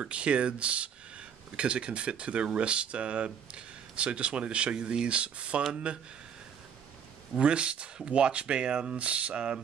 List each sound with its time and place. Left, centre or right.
0.0 s speech: right
7.3 s speech: right